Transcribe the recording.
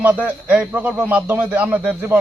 এই প্রকল্পের মাধ্যমে আপনাদের জীবন।